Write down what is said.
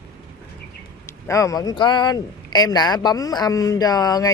Đó mà vẫn có, em đã bấm âm cho ngay.